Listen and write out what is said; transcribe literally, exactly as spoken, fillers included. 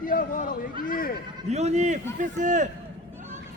얘기하고 하라고 얘기. 리온이 good 패스.